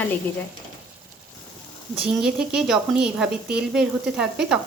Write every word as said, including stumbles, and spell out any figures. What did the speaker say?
লেগে যায়। ঝিঙে থেকে যখনই এইভাবে তেল বের হতে থাকবে তখন।